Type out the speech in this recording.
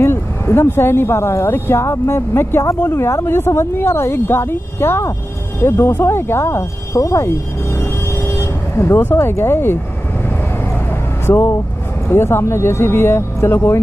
दिल एकदम सह नहीं पा रहा है। अरे क्या मैं क्या बोलूँ यार, मुझे समझ नहीं आ रहा। एक गाड़ी क्या ये 200 है क्या? हो भाई 200 है क्या ये? सो ये सामने JCB है, चलो कोई।